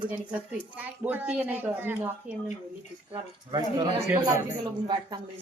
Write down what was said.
બોટી નહીં તો અમે નાખી એમને બોલી. લાઈક કરો, શેર કરો. પેલો વાટકામ લઈ.